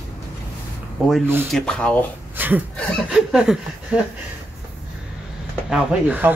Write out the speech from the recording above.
โอ้ยลุงเจ็บเขา เอาพระเอกเข้า